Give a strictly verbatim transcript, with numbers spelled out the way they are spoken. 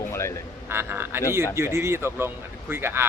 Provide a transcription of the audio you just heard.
งอะไรเลย อ่าฮะอันนี้อยู่ เรื่องการ อยู่ที่พี่ตกลงคุยกับอา